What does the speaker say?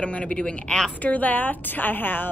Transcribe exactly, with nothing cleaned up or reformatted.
I'm gonna be doing after that. I have